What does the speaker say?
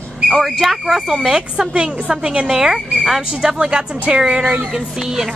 Or Jack Russell mix, something in there. She's definitely got some terrier in her, you can see in